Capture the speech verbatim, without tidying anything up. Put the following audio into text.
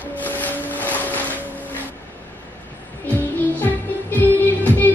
Baby shark.